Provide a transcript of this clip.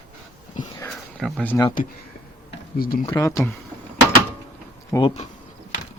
Треба зняти з домкратом. Оп.